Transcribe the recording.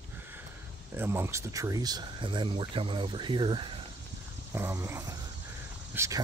amongst the trees. And then we're coming over here. Just kind